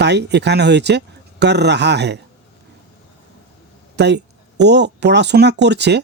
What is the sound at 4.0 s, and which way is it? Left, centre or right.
Speech, right.